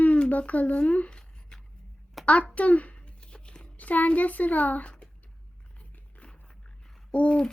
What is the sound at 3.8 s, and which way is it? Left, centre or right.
Speech, left.